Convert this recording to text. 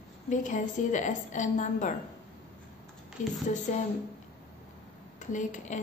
We can see the SN number is the same. Click.